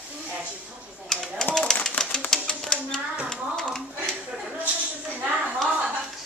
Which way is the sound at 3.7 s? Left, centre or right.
Centre.